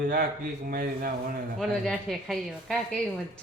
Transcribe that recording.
આ ક્લિક મારી ના વણેલા. વણેલા ગાંઠિયા ખાઈએ કા કેવી મજા.